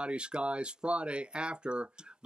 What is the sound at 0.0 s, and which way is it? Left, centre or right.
Speech, right.